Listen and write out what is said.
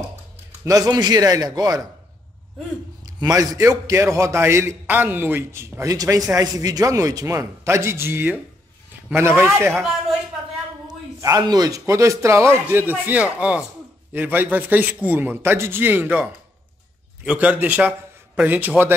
Nós vamos girar ele agora. Mas eu quero rodar ele à noite. A gente vai encerrar esse vídeo à noite, mano. Tá de dia, mas nós vai encerrar à noite pra ver a luz. À noite. Quando eu estralar o dedo assim, ó, ele vai ficar escuro, mano. Tá de dia ainda, ó. Eu quero deixar pra gente rodar.